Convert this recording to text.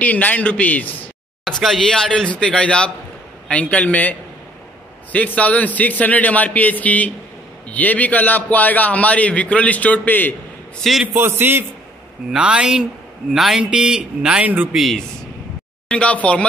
9 rupees. आज का ये आर्टिकल सकते गाइस आप एंकल में 6600 MRP है इसकी। ये भी कल आपको आएगा हमारी विक्रोली स्टोर पे सिर्फ और सिर्फ 999 रुपीज़। का फॉर्मल।